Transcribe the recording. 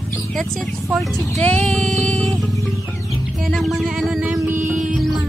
That's it for today. Yan ang mga ano namin, mga